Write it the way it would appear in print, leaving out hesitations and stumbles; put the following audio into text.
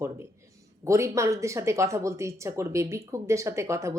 করবে। গরিব মানুষদের সাথে কথা বলতে ইচ্ছা করবে, ভিক্ষুকদের সাথে কথা বলতে।